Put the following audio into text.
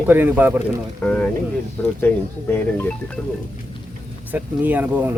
ఒకరు ఎందుకు బాధపడుతున్నావు అని వీళ్ళు ప్రోత్సహించి ధైర్యం చెప్పి ఇప్పుడు. సార్, మీ అనుభవంలో.